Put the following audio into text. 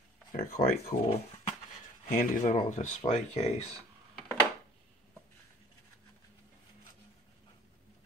They're quite cool. Handy little display case.